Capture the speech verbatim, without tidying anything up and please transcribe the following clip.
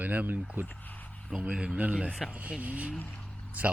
นะมันขุด ลงไปถึงนั่นเลย เห็นเสาเห็น เสา